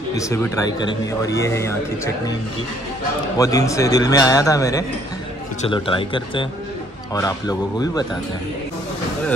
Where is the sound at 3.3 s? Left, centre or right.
Centre.